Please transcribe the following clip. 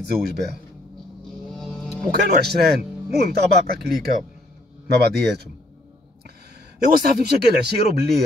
تزوج بها، وكانوا عشران، المهم طبقه كليكا مع بعضياتهم. ايوا صافي مشى قال عشيرو باللي.